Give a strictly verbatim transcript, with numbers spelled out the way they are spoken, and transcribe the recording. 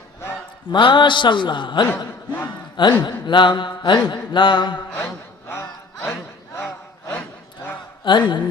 মাশাআল্লাহ। আল্লাহ আল্লাহ আল্লাহ।